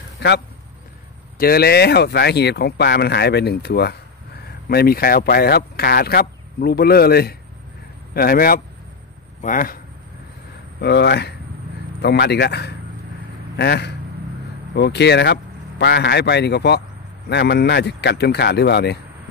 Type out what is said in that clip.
ครับ เจอแล้วสาเหตุของปลามันหายไปหนึ่งตัว ไม่มีใครเอาไปครับ ขาดครับรูเบลเลอร์เลย เห็นไหมครับ มา เอ้ย ต้องมัดอีกแล้ว นะ โอเคนะครับปลาหายไปนี่ก็เพราะมันน่าจะกัดจนขาดหรือเปล่าเนี่ย